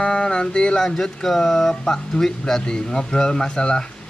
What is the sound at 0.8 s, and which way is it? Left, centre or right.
Speech, centre.